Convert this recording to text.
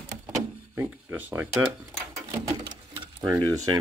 Pink, just like that. We're going to do the same